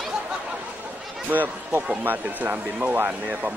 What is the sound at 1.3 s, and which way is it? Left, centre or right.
Speech, right.